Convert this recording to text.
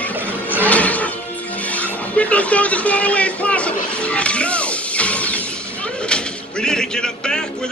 Get those stones as far away as possible! No! We need to get them back where